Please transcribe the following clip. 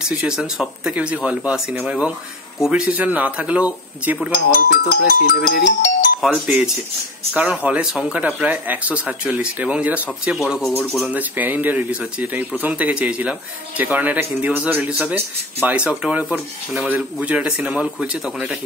Situation সব থেকে বেশি হল পাওয়া সিনেমা, এবং কোভিড সিচুয়েশন না থাকলেও যে পরিমাণ হল পেতো প্রায় সেই লেভেলেরই হল পেয়েছে, কারণ হলের সংখ্যাটা প্রায় 147টা। এবং যেটা সবচেয়ে বড় খবর, গোলন্দাজ pan India release হচ্ছে, যেটা আমি প্রথম থেকে চেয়েছিলাম, যে কারণে এটা হিন্দি ভাষাও রিলিজ হবে। 22 অক্টোবরের পর মানে আমাদের গুজরাটে সিনেমা হল খুলছে, তখন এটা।